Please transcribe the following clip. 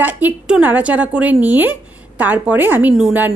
একটু নাড়াচাড়া করে নিয়ে তারপরে আমি নুন আর